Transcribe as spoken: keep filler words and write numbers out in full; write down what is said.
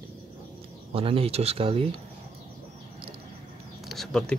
Warnanya hijau sekali, seperti.